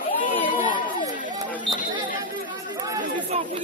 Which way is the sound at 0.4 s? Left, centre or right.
Left.